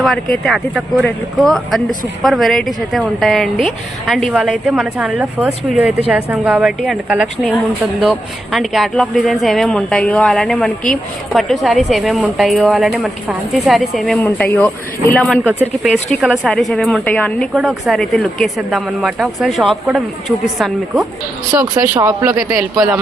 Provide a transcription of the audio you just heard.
వారికి అయితే అతి తక్కువ రేట్లకు and super varieties అయితే ఉంటాయండి. అండ్ ఇవాళ అయితే మన ఛానల్లో ఫస్ట్ వీడియో అయితే చేస్తాం కాబట్టి, అండ్ కలెక్షన్ ఏముంటుందో, and catalogue designs ఏమేమి ఉంటాయో, అలానే మనకి పట్టు శారీస్ ఏమేమి ఉంటాయో, అలానే మనకి ఫ్యాన్సీ శారీస్ ఏమేమి ఉంటాయో, ఇలా మనకి వచ్చరికి పేస్ట్రీ కలర్ శారీస్ ఏమేమి ఉంటాయో అన్ని కూడా ఒకసారి అయితే లుక్ వేసేద్దాం అనమాట. ఒకసారి షాప్ కూడా చూపిస్తాను మీకు. సో ఒకసారి షాప్లోకి అయితే వెళ్ళిపోదాం.